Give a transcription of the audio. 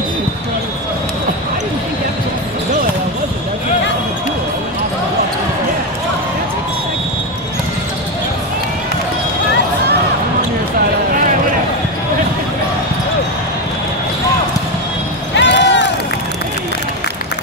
I didn't think that was off. No, that wasn't. That's cool. Yeah, that's like second. I'm on your side. All right, whatever.